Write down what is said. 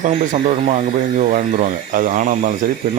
போய் சந்தோஷமாக அங்கே போய் எங்கேயோ வாழ்ந்துருவாங்க. அது ஆணாக இருந்தாலும் சரி பெண்ணாக.